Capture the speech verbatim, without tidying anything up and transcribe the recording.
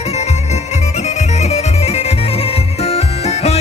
(no speech)